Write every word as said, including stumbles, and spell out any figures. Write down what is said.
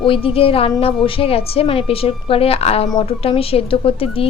ওইদিকে রান্না বসে গেছে, মানে প্রেশার কুকারে মটরটা আমি সেদ্ধ করতে দিয়ে।